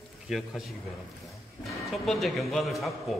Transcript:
기억하시기 바랍니다. 첫 번째 경관을 잡고.